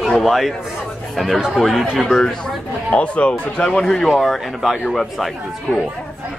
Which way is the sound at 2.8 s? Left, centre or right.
Left.